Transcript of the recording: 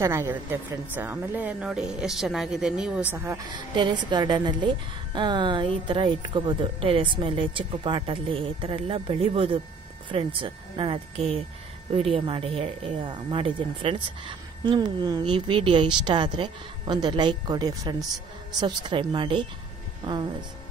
ಚೆನ್ನಾಗಿರುತ್ತೆ ಫ್ರೆಂಡ್ಸ್. ಆಮೇಲೆ ನೋಡಿ ಎಷ್ಟು ಚೆನ್ನಾಗಿದೆ. ನೀವು ಸಹ ಟೆರೆಸ್ ಗಾರ್ಡನಲ್ಲಿ ಈ ಥರ ಇಟ್ಕೋಬೋದು. ಟೆರೆಸ್ ಮೇಲೆ ಚಿಕ್ಕ ಪಾಟಲ್ಲಿ ಈ ಥರ ಎಲ್ಲ ಬೆಳಿಬೋದು ಫ್ರೆಂಡ್ಸ್. ನಾನು ಅದಕ್ಕೆ ವಿಡಿಯೋ ಮಾಡಿದ್ದೀನಿ ಫ್ರೆಂಡ್ಸ್. ನಿಮ್ಗೆ ಈ ವಿಡಿಯೋ ಇಷ್ಟ ಆದರೆ ಒಂದು ಲೈಕ್ ಕೊಡಿ ಫ್ರೆಂಡ್ಸ್, ಸಬ್ಸ್ಕ್ರೈಬ್ ಮಾಡಿ.